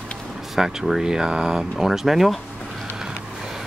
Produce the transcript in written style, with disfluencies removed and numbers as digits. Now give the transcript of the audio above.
Factory owner's manual.